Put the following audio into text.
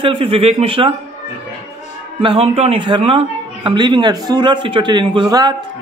Myself is Vivek Mishra. Okay. My hometown is Herna. I'm living at Surat, situated in Gujarat.